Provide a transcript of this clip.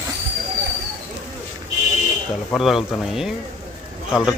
తెలపర తగులుతున్నాయి, colour.